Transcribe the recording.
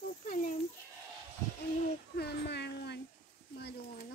Open them and open my one, my one.